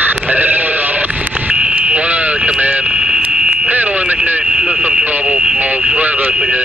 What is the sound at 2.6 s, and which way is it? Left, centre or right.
Vehicle, right.